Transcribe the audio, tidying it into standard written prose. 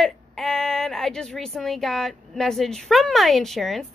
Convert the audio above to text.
And I just recently got message from my insurance.